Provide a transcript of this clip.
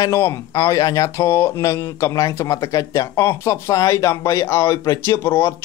នាំឲ្យអាជ្ញាធរនិងកម្លាំងសមត្ថកិច្ចទាំងអស់ផ្សព្វផ្សាយដើម្បីឲ្យប្រជាពលរដ្ឋ។